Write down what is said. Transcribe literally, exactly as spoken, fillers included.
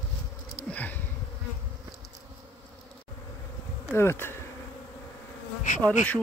Evet. Arı şu.